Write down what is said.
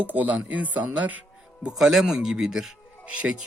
Olan insanlar bukalemun gibidir.